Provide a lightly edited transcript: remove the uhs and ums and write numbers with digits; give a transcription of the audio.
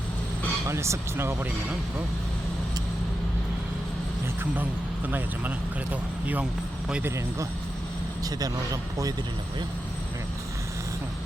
빨리 쓱 지나가 버리면은 뭐 금방 끝나겠지만 그래도 이왕 보여드리는 거 최대한으로 좀 보여드리려고요. 이렇게.